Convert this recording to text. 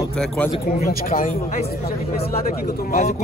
É quase com 20k, hein? Aí, você já vem pra esse lado aqui que eu tô mal.